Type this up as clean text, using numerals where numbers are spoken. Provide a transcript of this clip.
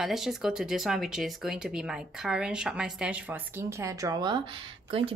Let's just go to this one, which is going to be my current Shop My Stash for skincare drawer. Going to